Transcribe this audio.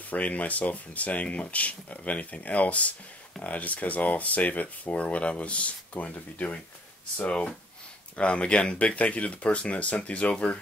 Refrain myself from saying much of anything else, just because I'll save it for what I was going to be doing. So, again, big thank you to the person that sent these over.